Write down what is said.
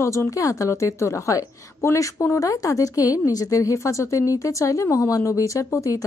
জনকে আদালতে তোলা হয়। পুলিশ পুনরায় তাদেরকে নিজেদের হেফাজতে নিতে চাইলে মহামান্য বিচারপতি।